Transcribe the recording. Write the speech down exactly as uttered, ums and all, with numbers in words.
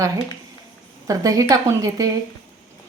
आहे. तर दही टाकून घेते.